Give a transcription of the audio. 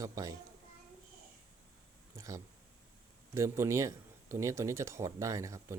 เข้าไป นะครับ เดิมตัวนี้จะถอดได้นะครับตัว